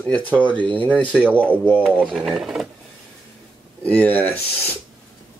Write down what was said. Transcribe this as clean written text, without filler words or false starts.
I told you, you're going to see a lot of wars in it. Yes.